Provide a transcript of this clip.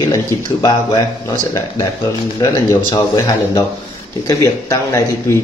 Cái lần chụp thứ ba của em nó sẽ đẹp hơn rất là nhiều so với hai lần đầu. Thì cái việc tăng này thì tùy.